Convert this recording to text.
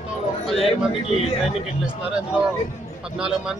15 మందికి ట్రైనింగ్ కిట్లు ఇస్తున్నారు. ఇందులో 14 మంది.